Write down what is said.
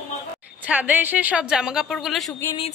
ছাদে এসে সব জামা কাপড়গুলো শুকিয়ে নিয়েছি।